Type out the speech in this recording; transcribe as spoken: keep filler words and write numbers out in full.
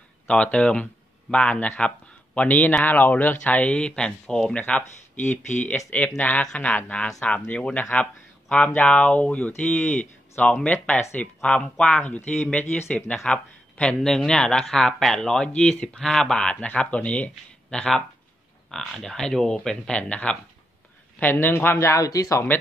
ต่อเติมบ้านนะครับ วันนี้นะฮะเราเลือกใช้แผ่นโฟมนะครับ อี พี เอส เอฟ นะฮะขนาดหนา สาม นิ้วนะครับ ความยาวอยู่ที่สองเมตรแปดสิบ ความกว้างอยู่ที่เมตรยี่สิบนะครับ แผ่นหนึ่งเนี่ยราคา แปดร้อยยี่สิบห้า บาทนะครับ ตัวนี้นะครับ เดี๋ยวให้ดูเป็นแผ่นนะครับ แผ่นหนึ่งความยาวอยู่ที่สองเมตร